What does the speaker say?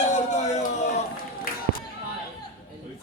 Orada ya.